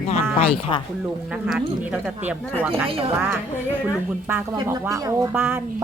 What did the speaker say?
งานไปค่ะ คุณลุงนะคะ ทีนี้เราจะเตรียมครัวกันแต่ว่าคุณลุงคุณป้าก็มาบอกว่าโอ้บ้าน